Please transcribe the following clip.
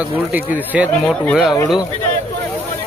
ઉલટી કીધું સેજ મોટું હે આવડું.